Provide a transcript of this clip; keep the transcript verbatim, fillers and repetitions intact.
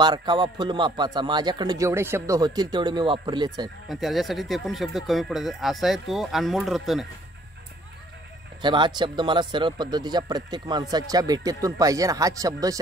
बारकावा full मापाचा. माझ्याकडनं जेवढे शब्द होतील तेवढे मी वापरलेच आहेत. पण त्याच्यासाठी ते पण शब्द कमी पडत. असा आहे तो अनमोल रतन आहे. साहेब, हाच शब्द मला सरळ पद्धतीच्या प्रत्येक माणसाच्या भेटीतून पाहिजे आणि हाच शब्द.